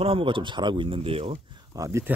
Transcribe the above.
소나무가 좀 자라고 있는데요. 밑에.